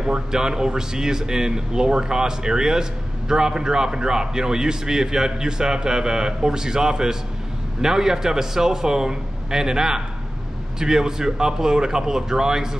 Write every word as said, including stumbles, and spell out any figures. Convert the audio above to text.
Work done overseas in lower cost areas, drop and drop and drop. You know, it used to be if you had used to have to have an overseas office, now you have to have a cell phone and an app to be able to upload a couple of drawings and